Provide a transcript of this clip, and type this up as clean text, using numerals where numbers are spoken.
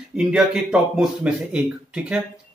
India के top most में से एक, ठीक है।